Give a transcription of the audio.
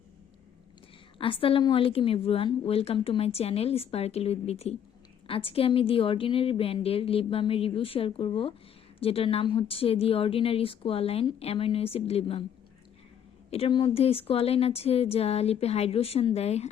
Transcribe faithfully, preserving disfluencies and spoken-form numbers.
আসসালামু আলাইকুম everyone, welcome to my channel Sparkle with Bithi. আজকে আমি the ordinary ব্র্যান্ডের লিপ বামের রিভিউ শেয়ার করব, যেটার নাম হচ্ছে the Ordinary Squalane Amino Acid Lip Balm. এটার মধ্যে স্কোয়ালাইন আছে, যা লিপে হাইড্রেশন দেয়।